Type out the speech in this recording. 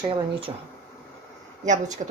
Нічого. Яблучка.